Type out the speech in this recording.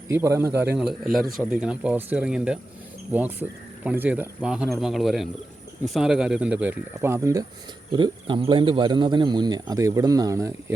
ഈ പറയുന്ന കാര്യങ്ങൾ എല്ലാവരും ശ്രദ്ധിക്കണം. പവർ സ്റ്റിയറിങ്ങിന്റെ ബോക്സ് പണി ചെയ്ത വാഹന ഉടമകൾ വരെയുണ്ട് നിസ്സാര കാര്യത്തിന്റെ പേരിൽ. അപ്പോൾ അതിന്റെ ഒരു കംപ്ലൈൻറ്റ് വരുന്നതിന് മുന്നേ അത് എവിടെ നിന്നാണ്,